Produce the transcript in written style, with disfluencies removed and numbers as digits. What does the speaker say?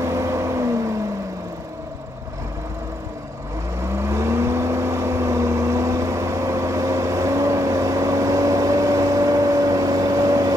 (no speech)